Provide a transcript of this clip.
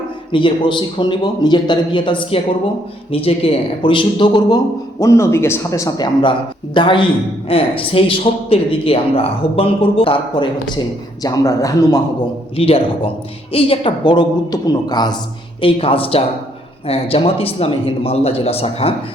নিজের প্রশিক্ষণ নিব, নিজের তারবিয়া তাজকিয়া করব, নিজেকে পরিশুদ্ধ করব। অন্যদিকে সাথে সাথে আমরা দায়ী, সেই সত্যের দিকে আমরা আহ্বান করব। তারপরে হচ্ছে যে আমরা রাহনুমা হব, লিডার হব। এই একটা বড় গুরুত্বপূর্ণ কাজ। এই কাজটা জামাত ইসলামী হিন্দ মালদা জেলা শাখা।